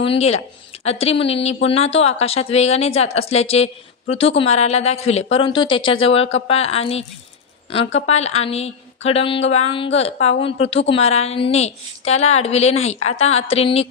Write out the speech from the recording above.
गेला. अत्रिमुनींनी पुन्हा तो आकाशात वेगाने जात असल्याचे पृथुकुमाराला दाखविले. परंतु त्याच्याजवळ कपाल आणि खड्वांग पाहून पृथुकुमाराने त्याला अडविले नाही. आता अत्रींनी.